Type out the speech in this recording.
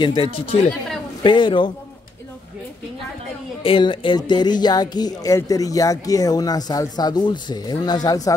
Diente de chichile. Pero el teriyaki es una salsa dulce, es una salsa